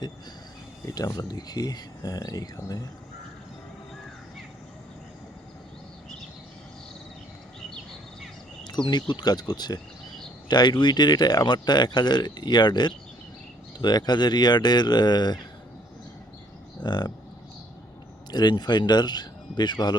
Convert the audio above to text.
এটা আমরা দেখি। হ্যাঁ, এইখানে খুব নিখুঁত কাজ করছে। টাইডউইডের এটা আমারটা 1000 ইয়ার্ডের, তো 1000 ইয়ার্ডের রেঞ্জ ফাইন্ডার বেশ ভালো।